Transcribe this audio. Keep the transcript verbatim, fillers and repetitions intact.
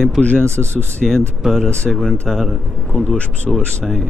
Tem pujança suficiente para se aguentar com duas pessoas sem,